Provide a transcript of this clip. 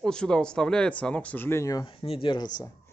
Вот сюда вот вставляется, оно, к сожалению, не держится.